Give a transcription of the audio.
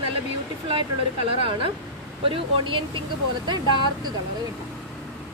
നല്ല ബ്യൂട്ടിഫുൾ ആയിട്ടുള്ളൊരു കളറാണ്. ഒരു ഓണിയൻ പിങ്ക് പോലത്തെ ഡാർക്ക് കളർ കേട്ടോ.